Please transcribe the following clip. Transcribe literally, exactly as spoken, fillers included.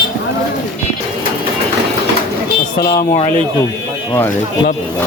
আসসালামু আলাইকুম। ওয়ালাইকুম। বাপ।